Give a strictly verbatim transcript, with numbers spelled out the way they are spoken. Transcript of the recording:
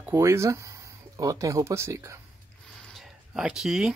Coisa, ó, tem roupa seca. Aqui.